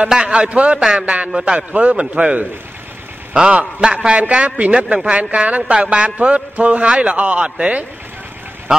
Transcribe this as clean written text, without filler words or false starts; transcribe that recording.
ដាក់ឲ្យធ្វើតាមដានមើលទៅធ្វើមិនធ្វើ ដាក់ផែនការពិនិត្យនឹងផែនការហ្នឹងតើបានធ្វើហើយល្អអត់ទេ?